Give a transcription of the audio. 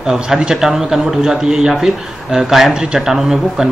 अवसादी चट्टानों में कन्वर्ट हो जाती है या फिर कायांतरित चट्टानों में वो